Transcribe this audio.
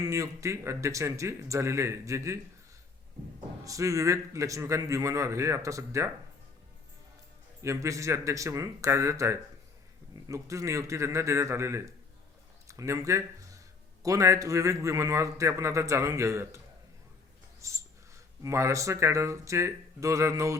नियुक्ती अध्यक्षांची झालेली आहे, जे की श्री विवेक लक्ष्मीकांत भीमनवार हे आता सध्या MPSCचे अध्यक्ष म्हणून कार्यरत आहेत. नुकतीच नियुक्ती त्यांना देण्यात आलेली आहे. नेमके कोण आहेत विवेक भीमनवार, ते आपण आता जाणून घेऊयात. महाराष्ट्र कॅडरचे 2009.